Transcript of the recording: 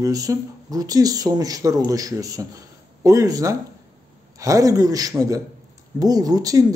Oluyorsun, rutin sonuçlara ulaşıyorsun. O yüzden her görüşmede bu rutin.